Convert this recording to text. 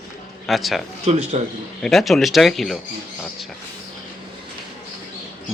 আচ্ছা। 40 টাকা কিলো। এটা 40 টাকা কিলো। আচ্ছা।